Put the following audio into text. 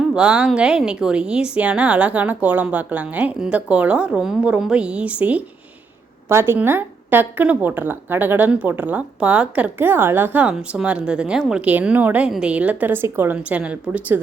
வாங்க, இன்றைக்கி ஒரு ஈஸியான அழகான கோலம் பார்க்கலாங்க. இந்த கோலம் ரொம்ப ரொம்ப ஈஸி. பார்த்திங்கன்னா டக்குன்னு போட்டுடலாம், கடகடன்னு போட்டுடலாம். பார்க்கறக்கு அழகாக அம்சமாக இருந்ததுங்க. உங்களுக்கு என்னோட இந்த இல்லத்தரசி கோலம் சேனல் பிடிச்சது.